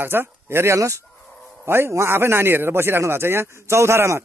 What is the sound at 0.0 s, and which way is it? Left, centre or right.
A man's voice, right.